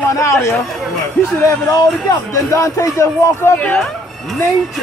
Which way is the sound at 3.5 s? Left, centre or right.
Centre.